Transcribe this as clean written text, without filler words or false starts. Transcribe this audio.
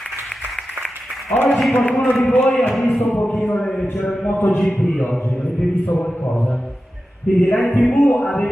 Oggi qualcuno di voi ha visto un pochino, c'era il MotoGP oggi, avete visto qualcosa? Quindi là in TV.